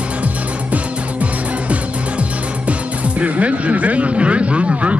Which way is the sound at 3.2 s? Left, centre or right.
Right.